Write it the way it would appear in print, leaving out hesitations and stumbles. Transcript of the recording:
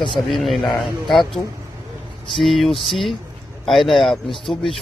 73 CUC aina ya Mitsubishi.